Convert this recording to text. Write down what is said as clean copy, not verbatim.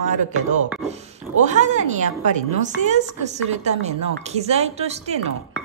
あるけど、お肌にやっぱりのせやすくするための基材としての。